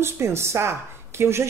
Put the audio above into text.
Vamos pensar que eu já